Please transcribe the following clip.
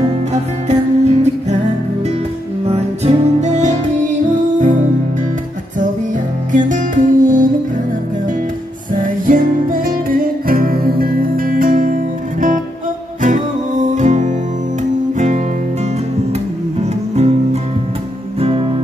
Maafkan jika ku mencintaimu, atau biarkan ku mengharap kau sayang padaku. Oh, oh.